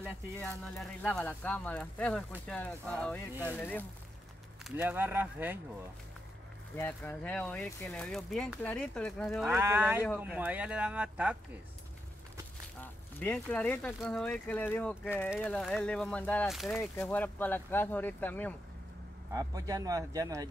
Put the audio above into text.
Le hacía, no le arreglaba la cámara. Eso escuché a oír que le dijo. Le agarra feo. Le alcancé a oír que le dio bien clarito, le alcancé a oír que le dijo como a ella le dan ataques. Ah, bien clarito alcancé a oír que le dijo que él le iba a mandar a tres y que fuera para la casa ahorita mismo. Ah, pues ya no.